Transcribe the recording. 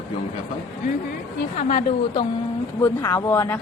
Young Cafe. อือฮึนี่ค่ะมาดูตรงบุญถาวรนะคะ.